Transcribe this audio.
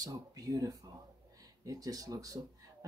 So beautiful. It just looks so.